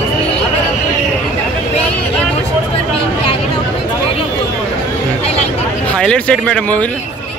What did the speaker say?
Really very good movie. The way emotions were being carried out, it's very good. I liked it. Highlights ఏంటి madam మూవీలో?